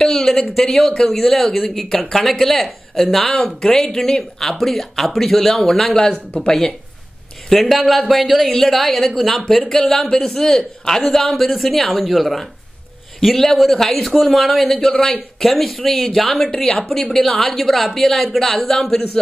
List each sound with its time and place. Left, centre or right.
0.0 s speech: centre
7.4 s speech: centre
14.9 s speech: centre
15.3 s speech: centre